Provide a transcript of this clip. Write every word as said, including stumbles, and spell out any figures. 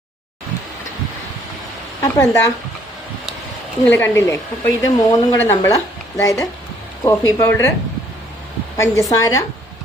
അപ്പോൾ എന്താ, നിങ്ങൾ കണ്ടില്ലേ? അപ്പോൾ ഇത് മൂന്നും കൂടെ നമ്മൾ, അതായത് കോഫി പൗഡർ, പഞ്ചസാര.